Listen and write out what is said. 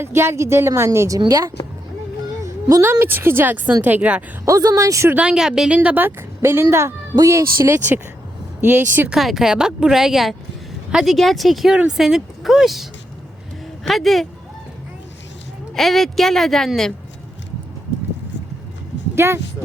Gel gidelim anneciğim, gel. Buna mı çıkacaksın tekrar? O zaman şuradan gel Belinda bak. Belinda bu yeşile çık. Yeşil kaykaya bak, buraya gel. Hadi gel, çekiyorum seni. Koş. Hadi. Evet gel hadi annem. Gel.